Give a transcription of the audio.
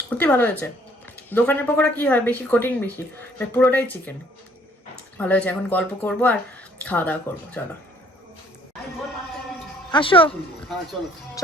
সত্যি ভালো হয়েছে। দোকানের পকোড়া কি হয়, বেশি কোটিং বেশি, এটা পুরোটাই চিকেন। ভালো হয়েছে। এখন গল্প করবো আর খাওয়া দাওয়া করবো। চলো আসো। হ্যাঁ চলো।